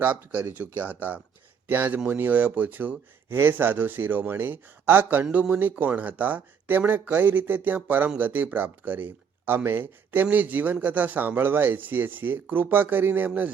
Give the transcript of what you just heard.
પ્રાપ્ત કરી ચૂક્યા હતા. ત્યાં જ મુનિઓએ પૂછ્યું, હે સાધુ શિરોમણી, આ કંડુ મુનિ કોણ હતા? તેમણે કઈ રીતે ત્યાં પરમ ગતિ પ્રાપ્ત કરી? અમે તેમની જીવનકથા સાંભળવા ઈચ્છીએ છીએ. કૃપા કરીને એમને